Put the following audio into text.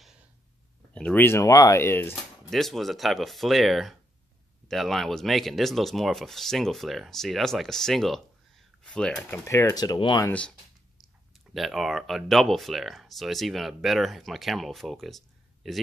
And the reason why is this was a type of flare that line was making. This looks more of a single flare. See, that's like a single flare compared to the ones that are a double flare. So it's even a better, if my camera will focus, it's